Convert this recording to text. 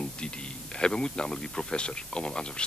Die hij hebben moet, namelijk die professor, om hem aan zijn